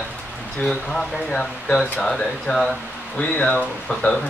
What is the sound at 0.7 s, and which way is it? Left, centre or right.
Speech, centre.